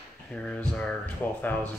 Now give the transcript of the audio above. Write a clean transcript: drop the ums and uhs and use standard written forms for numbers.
Here is our 12,000.